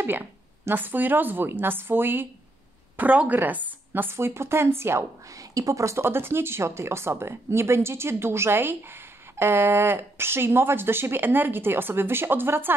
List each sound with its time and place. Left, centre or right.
0.0 s speech: right
5.4 s speech: right